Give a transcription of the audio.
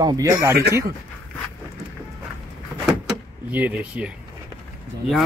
हूँ भैया गाड़ी की, ये देखिए यहाँ।